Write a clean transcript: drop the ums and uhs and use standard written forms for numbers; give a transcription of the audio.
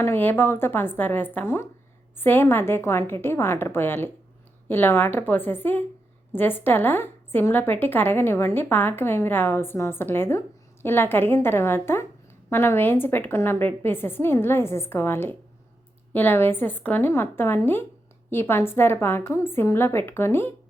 మనం ఏ బౌల్తో పంచదార వేస్తామో సేమ్ అదే క్వాంటిటీ వాటర్ పోయాలి. ఇలా వాటర్ పోసేసి జస్ట్ అలా సిమ్లో పెట్టి కరగనివ్వండి. పాకం ఏమి రావాల్సిన అవసరం లేదు. ఇలా కరిగిన తర్వాత మనం వేయించి పెట్టుకున్న బ్రెడ్ పీసెస్ని ఇందులో వేసేసుకోవాలి. ఇలా వేసేసుకొని మొత్తం అన్నీ ఈ పంచదార పాకం సిమ్లో పెట్టుకొని.